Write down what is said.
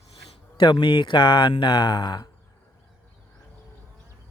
จะมีการ